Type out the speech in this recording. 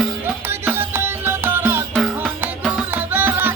ধরতে গেলে দেয় না ধরা, গোপনে ঘুরে বেড়ায়।